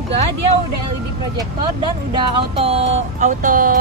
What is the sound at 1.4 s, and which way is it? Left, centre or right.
Speech, centre.